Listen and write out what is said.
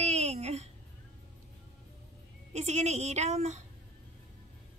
Is he gonna eat them?